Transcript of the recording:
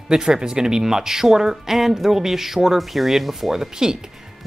The trip is going to be much shorter, and there will be a shorter period before the peak.